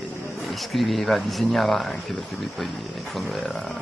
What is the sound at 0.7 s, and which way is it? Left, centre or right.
Speech, centre.